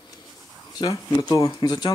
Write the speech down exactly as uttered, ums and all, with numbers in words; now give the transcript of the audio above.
Все, готово. Затянуто.